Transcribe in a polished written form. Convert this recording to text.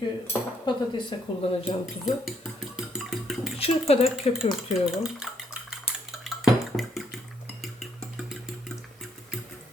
Patatese kullanacağım tuzu. Çırparak köpürtüyorum.